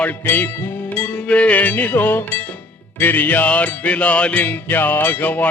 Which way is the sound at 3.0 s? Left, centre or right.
Left.